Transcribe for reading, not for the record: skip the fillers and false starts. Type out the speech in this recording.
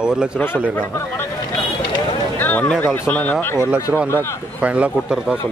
1 லட்ச ரூபா சொல்லியிருக்காங்க. 1.25 சொன்னாங்க. 1 லட்ச ரூபா வந்தால் ஃபைனலாக கொடுத்துறதா சொல்லி.